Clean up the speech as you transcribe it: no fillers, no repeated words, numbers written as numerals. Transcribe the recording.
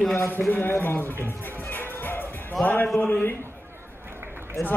Միացելու նաև մարզիկը։ Բարև բոլորին։ Այս։